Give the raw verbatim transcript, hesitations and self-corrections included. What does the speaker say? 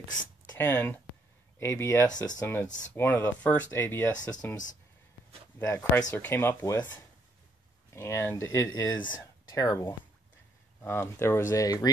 Ten A B S system. It's one of the first A B S systems that Chrysler came up with, and it is terrible. Um, there was a